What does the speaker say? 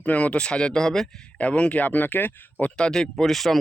মতো সাজাতে হবে এবং কি আপনাকে অত্যাধিক পরিশ্রম।